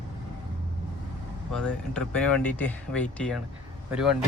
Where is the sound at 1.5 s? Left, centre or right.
Centre.